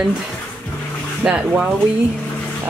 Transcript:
And that while we